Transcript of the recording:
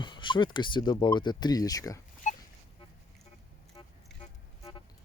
Швидкості додати, трієчка.